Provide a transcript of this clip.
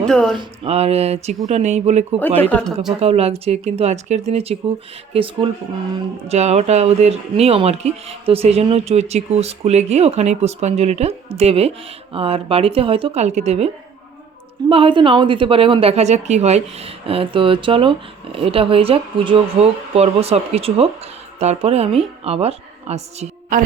আর চিকুটা নেই বলে খুব বাড়িটা ফাঁকা ফাঁকাও লাগছে, কিন্তু আজকের দিনে চিকুকে স্কুল যাওয়াটা ওদের নিয়ম আর কি। তো সেই জন্য চিকু স্কুলে গিয়ে ওখানেই পুষ্পাঞ্জলিটা দেবে। আর বাড়িতে হয়তো কালকে দেবে বা হয়তো নাও দিতে পারে, এখন দেখা যাক কী হয়। তো চলো এটা হয়ে যাক, পুজো ভোগ পর্ব সব কিছু হোক, তারপরে আমি আবার আসছি। আর।